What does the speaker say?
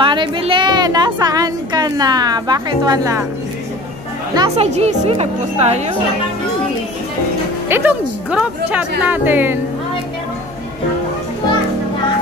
Pare Belen, nasaan ka na? Bakit wala? Nasa GC, nag-post tayo. Itong group chat natin.